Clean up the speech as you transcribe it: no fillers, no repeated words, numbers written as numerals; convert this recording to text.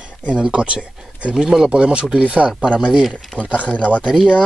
en el coche. El mismo lo podemos utilizar para medir el voltaje de la batería,